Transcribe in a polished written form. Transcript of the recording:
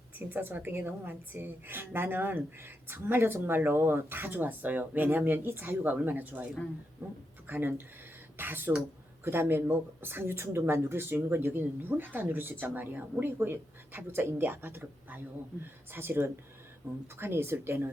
진짜 좋았던 게 너무 많지. 나는 정말로 정말로 다 좋았어요. 왜냐하면 이 자유가 얼마나 좋아요. 응? 북한은 다수, 그다음에 뭐 상류층들만 누릴 수 있는 건 여기는 누구나 다 누릴 수 있단 말이야. 우리 그 탈북자 임대 아파트를 봐요. 사실은 북한에 있을 때는.